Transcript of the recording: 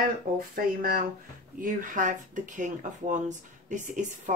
Or female, you have the King of Wands. This is